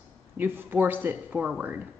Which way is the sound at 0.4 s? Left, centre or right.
Right.